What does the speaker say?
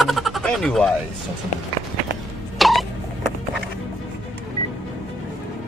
Pennywise. So, sige.